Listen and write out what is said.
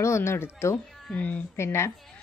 ഒന്നെടുത്തു. പിന്നെ.